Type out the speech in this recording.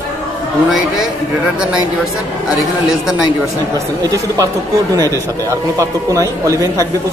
ডুনাইটে greater than 90% আর এখানে less than 90%। 90%। এটা শুধু পার্থক্য ডুনাইটের সাথে, আর কোনো পার্থক্য নাই। অলিভাইন থাকবে।